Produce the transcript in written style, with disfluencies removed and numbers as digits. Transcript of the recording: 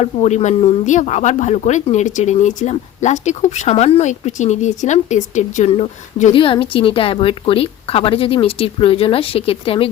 অল্প পরিমাণ নুন দিয়ে আবার ভালো করে নেড়ে চেড়ে নিয়েছিলাম। লাস্টে খুব সামান্য একটু চিনি দিয়েছিলাম টেস্টের জন্য। যদিও আমি চিনিটা অ্যাভয়েড করি, খাবারে যদি মিষ্টির প্রয়োজন হয় সেক্ষেত্রে আমি।